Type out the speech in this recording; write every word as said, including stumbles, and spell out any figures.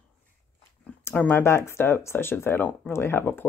Or my back steps, I should say. I don't really have a porch.